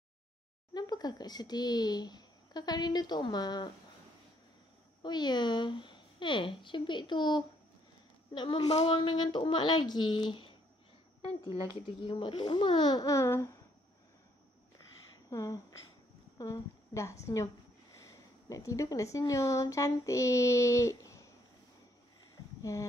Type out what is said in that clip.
Kenapa kakak sedih? Kakak rindu Tok Mak. Oh ya. Cebik tu. Nak membawang dengan Tok Mak lagi. Nantilah kita pergi rumah Tok Mak. Ha. Ha. Ha. Dah, senyum. Nak tidur kena senyum. Cantik. Ha.